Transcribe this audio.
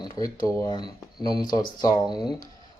ถ้วยตวง นมสดสอง